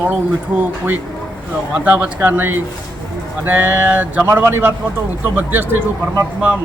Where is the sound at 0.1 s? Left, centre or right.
Right.